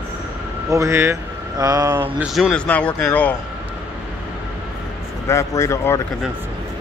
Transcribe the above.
Over here, this unit is not working at all. Evaporator or the condenser.